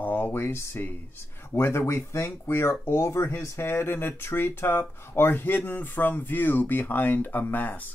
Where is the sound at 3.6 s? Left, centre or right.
Left.